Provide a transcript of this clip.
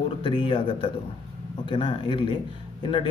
3 ಆಗುತ್ತೆ ಅದು, ಓಕೆನಾ? ಇರಲಿ. ಇನ್ನು.